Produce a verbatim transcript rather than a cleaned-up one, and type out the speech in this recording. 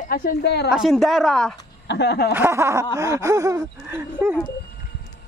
Asyendera. Asyendera.